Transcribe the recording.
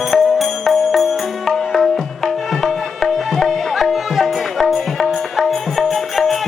(no speech)